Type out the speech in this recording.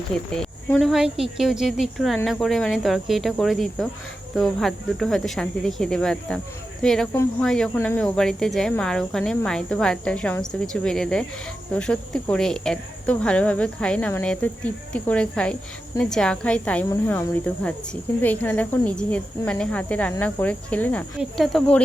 খেতে। মনে হয় কি কেউ যদি একটু রান্না করে মানে তরকারিটা করে দিত, তো ভাত দুটো হয়তো শান্তিতে খেতে পারতাম। তো এরকম হয় যখন আমি ও বাড়িতে যাই, মার ওখানে মাই তো ভাতটা সমস্ত কিছু বেড়ে দেয়। তো সত্যি করে এত ভালোভাবে খাই না, মানে এত তৃপ্তি করে খাই, মানে যা খাই তাই মনে হয় অমৃত খাচ্ছি। কিন্তু এখানে দেখো নিজে মানে হাতে রান্না করে খেলে না পেটটা তো ভরে।